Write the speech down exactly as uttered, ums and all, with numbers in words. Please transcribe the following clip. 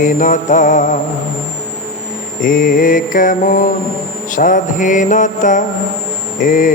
এ কেমন স্বাধীনতা, এ।